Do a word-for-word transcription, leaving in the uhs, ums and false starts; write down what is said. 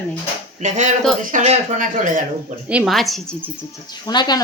নেই। দেখা গেল পঁচিশ সালে সোনা চলে গেল উপরে। এই মা, ছি ছি ছি ছি ছি, সোনা কেন?